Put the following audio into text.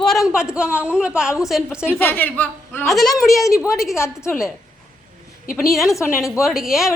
போகிறவங்க பார்த்துக்குவாங்க, அவங்கள அவங்க செல்ஃபாக. சரி போ உள்ள. அதெல்லாம் முடியாது, நீ போர் அடிக்க அர்த்தம் சொல்லு. இப்போ நீ தானே சொன்ன எனக்கு போர் அடிக்க. ஏன்?